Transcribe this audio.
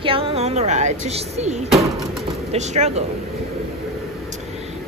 Y'all along the ride to see the struggle.